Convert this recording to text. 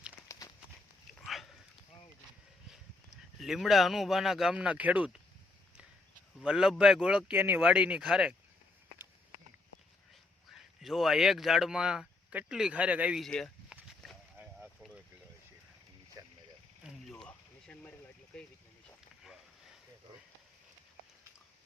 લીમડા અનુભાના ગામના ખેડૂત વલ્લભભાઈ ગોળકિયાની વાડીની ખારેક. જો આ એક ઝાડમાં કેટલી ખારેક આવી છે. જો. નિશાન મારેલા એટલે કઈ રીતના નિશાન?